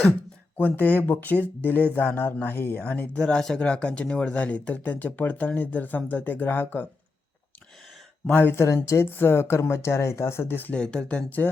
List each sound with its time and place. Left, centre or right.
0.5 s speech: left
3.2 s speech: centre; by 6.8 s left
8.4 s speech: left
8.6 s speech: left
9.0 s speech: left
10.7 s speech: centre